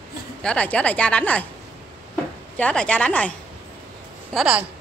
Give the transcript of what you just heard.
Chết rồi, chết rồi, cha đánh rồi. Chết rồi, cha đánh rồi. Chết rồi.